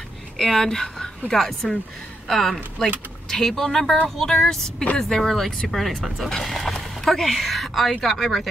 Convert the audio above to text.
And we got some like table number holders because they were like super inexpensive. Okay, I got my birthday.